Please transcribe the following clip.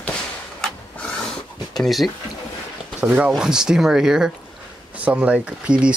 Can you see? So we got one steamer here, some like PVC.